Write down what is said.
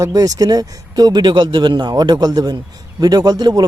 থাকবে স্ক্রিনে, কেউ ভিডিও কল দেবেন না, অডিও কল দেবেন। ভিডিও কল দিলে।